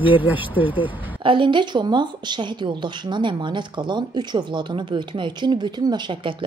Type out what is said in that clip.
Yerləşdirdi. Əlində çomaq şəhid yoldaşından əmanət qalan 3 övladını böyütmək üçün bütün məşəqqətləri.